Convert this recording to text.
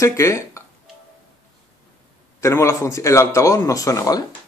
Que tenemos la función, el altavoz no suena, ¿vale?